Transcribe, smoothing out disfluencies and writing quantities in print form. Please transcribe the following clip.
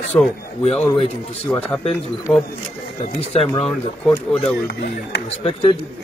So we are all waiting to see what happens. We hope that this time round the court order will be respected.